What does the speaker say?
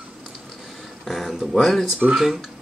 And while it's booting,